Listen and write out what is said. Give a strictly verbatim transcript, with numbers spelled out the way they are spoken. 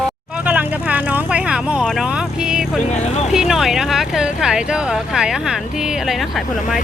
ก็กำลังจะพาน้องไปหาหมอเนาะพี่คนพี่หน่อยนะคะคือขายเจ้าเอ่อขายอาหารที่อะไรนะขายผลไม้